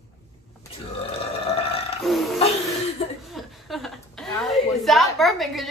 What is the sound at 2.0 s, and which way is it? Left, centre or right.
Burping, centre.